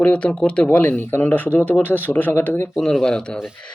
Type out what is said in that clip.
পরিবর্তন করতে বলেনি, কারণ ওরা শুধুমাত্র বলছে ছোটো সংখ্যাটা থেকে 15 বাড়াতে হবে।